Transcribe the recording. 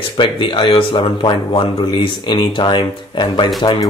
Expect the iOS 11.1 release anytime, and by the time you